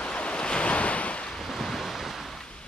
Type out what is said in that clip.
(no speech)